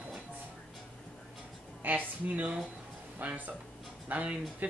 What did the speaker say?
Points. Ashino minus 950.